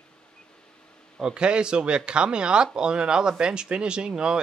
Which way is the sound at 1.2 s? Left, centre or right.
Right.